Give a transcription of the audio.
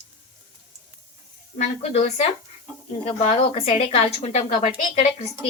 మనకు దోశ ఇంకా బాగా ఒక సైడే కాల్చుకుంటాం కాబట్టి ఇక్కడ క్రిస్పీ.